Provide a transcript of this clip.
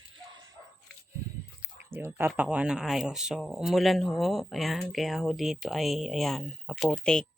Hindi mapapakuha ng ayos. So, umulan ho. Ayan, kaya ho dito ay, ayan, apotek.